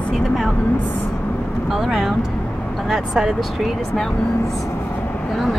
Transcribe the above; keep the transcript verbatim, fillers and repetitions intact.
See the mountains all around. On that side of the street is mountains. Then on